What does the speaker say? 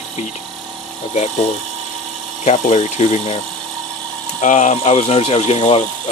Feet of that bore capillary tubing there. I was noticing I was getting a lot of